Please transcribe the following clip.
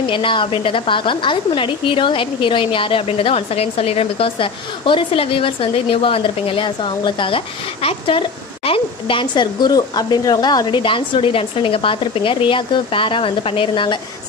என்ன அப்படின்றத பார்க்கலாம். அதுக்கு முன்னாடி hero and heroine யார் அப்படின்றத ஒன்ஸ் அகைன் சொல்லிடுறேன். Because ஒரு சில வியூவர்ஸ் வந்து நியூவாக வந்திருப்பீங்க இல்லையா, ஸோ அவங்களுக்காக actor and dancer குரு அப்படின்றவங்க ஆல்ரெடி டான்ஸ் ஜோடி டான்ஸில் நீங்கள் பார்த்துருப்பீங்க. ரியாவுக்கு பேராக வந்து பண்ணியிருந்தாங்க.